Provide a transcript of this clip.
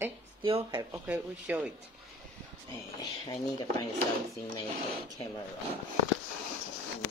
Still have, okay, we show it. I need to find something make a camera.